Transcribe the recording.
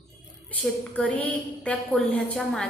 शेतकरी त्या कोल्ह्याच्या मागे.